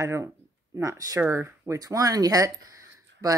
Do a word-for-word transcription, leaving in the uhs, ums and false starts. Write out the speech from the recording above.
I don't, not sure which one yet, but.